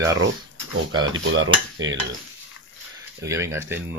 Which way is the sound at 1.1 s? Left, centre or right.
Right.